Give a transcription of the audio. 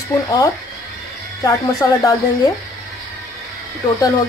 Spoon और चाट मसाला डाल देंगे। टोटल हो।